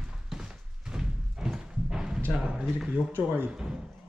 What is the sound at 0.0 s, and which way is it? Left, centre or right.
Thunk, centre.